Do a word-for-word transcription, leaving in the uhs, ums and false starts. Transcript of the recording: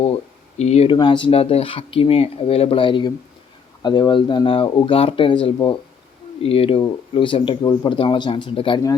ഈ ഒരു മാച്ചിന്റെ അകത്ത് ഹക്കീമി അവൈലബിൾ ആയിരിക്കും. അതേപോലെ തന്നെ ഉഗാർട്ടെ ചിലപ്പോൾ ഈ ഒരു ലൂയിസ് എൻറിക്ക് ഉൾപ്പെടുത്താനുള്ള ചാൻസ് ഉണ്ട്. കഴിഞ്ഞ.